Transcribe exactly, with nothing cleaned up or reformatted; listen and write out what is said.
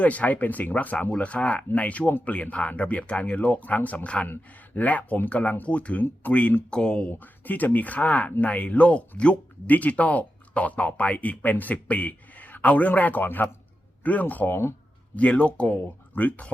อใช้เป็นสิ่งรักษามูลค่าในช่วงเปลี่ยนผ่านระเบียบการเงินโลกครั้งสำคัญ และผมกำลังพูดถึง Green Gold ที่จะมีค่าในโลกยุคดิจิตอลต่อต่อไปอีกเป็น สิบ ปี เอาเรื่องแรกก่อนครับ เรื่องของ Yellow Gold หรือ